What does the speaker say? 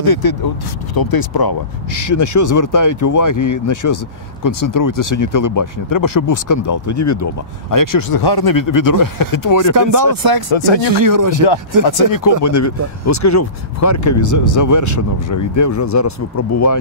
От в тому та й справа. На що звертають уваги, на що концентрується сьогодні телебачення? Треба, щоб був скандал, тоді відомо. А якщо щось гарне відтворюється, Скандал, секс то це і чужі гроші. Да, а це нікому не від. Ну, скажу, в Харкові завершено вже, йде вже зараз випробування.